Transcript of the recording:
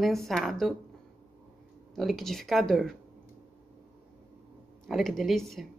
Condensado no liquidificador. Olha que delícia!